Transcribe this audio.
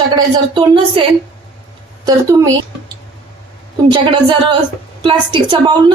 तुमच्याकडे जर तो नसेल तर तुम्ही तुमच्याकडे जर प्लास्टिकचा बाउल.